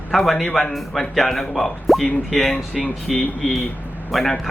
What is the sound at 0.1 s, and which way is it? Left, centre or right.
Speech, centre.